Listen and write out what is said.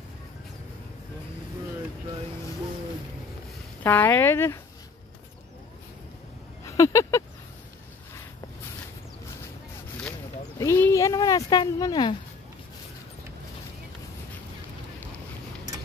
Bird, flying bird. Tired? Ano mo na, stand mo na.